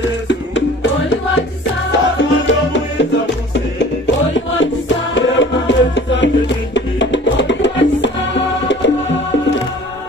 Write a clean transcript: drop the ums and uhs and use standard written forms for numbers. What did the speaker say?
Oli wa kisa. Oli wa kisa. Oli wa kisa.